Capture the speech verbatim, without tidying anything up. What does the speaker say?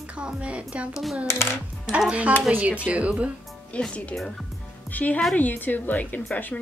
Comment down below. I don't have a YouTube. Yes, you do. She had a YouTube like in freshman